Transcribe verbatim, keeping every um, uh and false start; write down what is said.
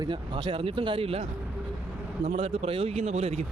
ഭാഷ അറിഞ്ഞിട്ടും കാര്യമില്ല, നമ്മളതെടുത്ത് പ്രയോഗിക്കുന്ന പോലെ ഇരിക്കും.